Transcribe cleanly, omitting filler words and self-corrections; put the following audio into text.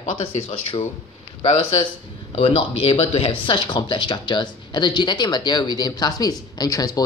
Hypothesis was true, viruses will not be able to have such complex structures as the genetic material within plasmids and transposons.